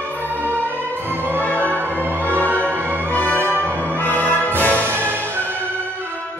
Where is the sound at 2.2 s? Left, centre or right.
Left.